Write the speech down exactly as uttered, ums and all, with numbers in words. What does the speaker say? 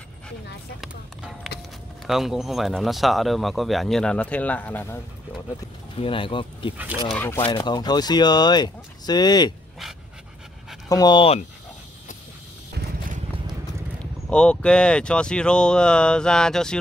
Không, cũng không phải là nó sợ đâu mà có vẻ như là nó thấy lạ là nó kiểu nó thích. Như này có kịp uh, có quay được không? Thôi Si ơi, Si. Không ồn. Ok, cho Siro uh, ra cho Siro.